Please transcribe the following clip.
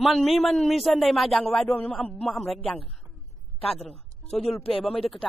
Man mii seen ndey maa jàng, waaye doom ñu ma am bu ma am rek jàng cadre nga soo jëlul pay ba may dëkk.